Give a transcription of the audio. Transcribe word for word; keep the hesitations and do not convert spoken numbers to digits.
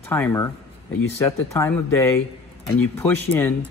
Timer that you set the time of day and you push in.